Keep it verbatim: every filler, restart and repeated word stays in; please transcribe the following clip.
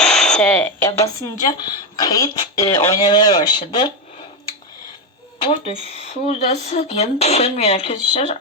S'ye basınca kayıt e, oynamaya başladı. Burada şurası yanıp sönmüyor arkadaşlar.